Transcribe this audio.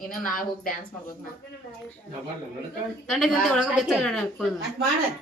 ಇನ್ನು ನಾ ಹೋಗಿ ಡ್ಯಾನ್ಸ್ ಮಾಡ್ಬೇಕು ನಾ. ತಂಡದಂತೆ ಒಳಗ ಬೆಚ್ಚ. ಮಾಡ.